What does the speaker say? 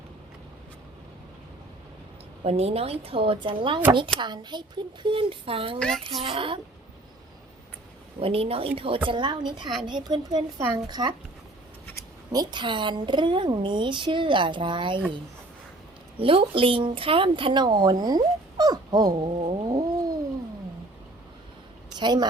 วันนี้น้องอินโทจะเล่านิทานให้เพื่อนๆฟังนะครับ วันนี้น้องอินโทจะเล่านิทานให้เพื่อนๆฟังครับ นิทานเรื่องนี้ชื่ออะไร ลูกลิงข้ามถนน โอ้โห ใช่ไหม